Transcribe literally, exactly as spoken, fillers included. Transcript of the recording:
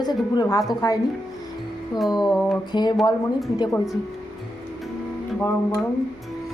দুপুরে ভাতও খাইনি, তো খেয়ে বল মনি পিঠে করেছি গরম গরম।